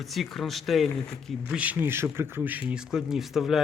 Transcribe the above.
Ці кронштейни такі бічні, що прикручені, складні, вставляємо.